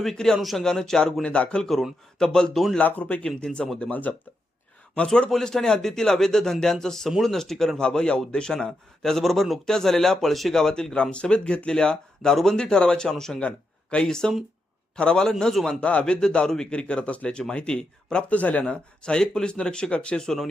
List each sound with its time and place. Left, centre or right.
0.0 s a man's voice: centre
0.6 s a man's voice: centre
2.7 s speech: left
3.2 s a man's voice: centre
3.8 s speech: left
5.0 s a man's voice: centre
7.8 s a man's voice: centre
15.8 s speech: left